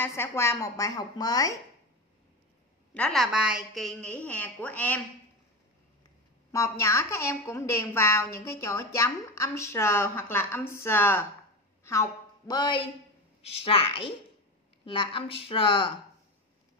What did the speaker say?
Sẽ qua một bài học mới. Đó là bài kỳ nghỉ hè của em. Một nhỏ các em cũng điền vào những cái chỗ chấm âm sờ hoặc là âm sờ. Học, bơi, sải là âm sờ.